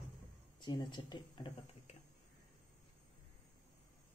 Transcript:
ചീനച്ചട്ടി അടുപ്പത്ത് വയ്ക്കാം.